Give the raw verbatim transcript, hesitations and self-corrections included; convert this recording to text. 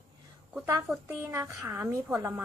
กูต้าฟรุตตี้นะคะ มีผลไม้